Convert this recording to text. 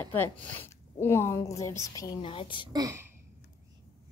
But long lives Peanut.